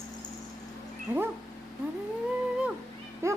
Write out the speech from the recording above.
เร็วเร็วเร็วเร็วเร็ว